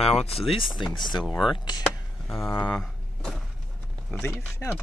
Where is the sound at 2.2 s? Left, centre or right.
Centre.